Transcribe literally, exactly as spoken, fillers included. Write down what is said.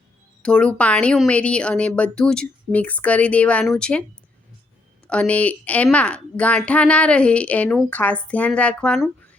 થોડું પાણી ઉમેરી અને બધું જ મિક્સ કરી દેવાનું છે અને એમાં ગાંઠા ના રહે એનું ખાસ ધ્યાન રાખવાનું.